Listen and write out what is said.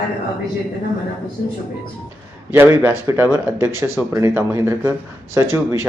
विजेत्यांना मनापासून शुभेच्छा. यावेळी व्यासपीठावर अध्यक्ष सौ प्रणिता महेंद्रकर, सचिव विशाल.